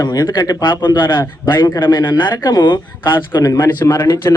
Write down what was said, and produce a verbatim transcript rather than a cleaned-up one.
ఎందుకంటే పాపం ద్వారా భయంకరమైన నరకము కాచుకున్నది. మనిషి మరణించిన.